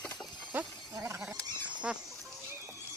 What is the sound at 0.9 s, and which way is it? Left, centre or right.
Goat, right.